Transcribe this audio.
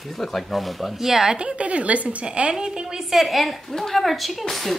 These look like normal buns. Yeah, I think they didn't listen to anything we said, and we don't have our chicken soup.